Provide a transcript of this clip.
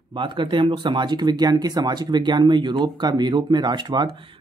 बात करते हैं हम लोग सामाजिक विज्ञान की। सामाजिक विज्ञान में यूरोप में राष्ट्रवाद,